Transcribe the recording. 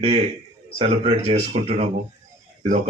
Day celebrate చేసుకుంటున్నాము. ఇది ఒక